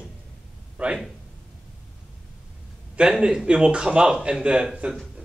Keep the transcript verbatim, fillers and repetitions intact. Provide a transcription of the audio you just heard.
Right? Then it, it will come out and the, the,